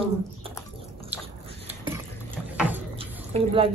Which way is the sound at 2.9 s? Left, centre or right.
Centre.